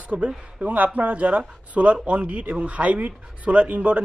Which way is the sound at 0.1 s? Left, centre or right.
Right.